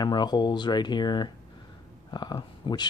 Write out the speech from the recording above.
Camera holes right here, which